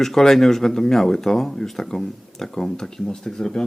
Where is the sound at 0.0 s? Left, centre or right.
Centre.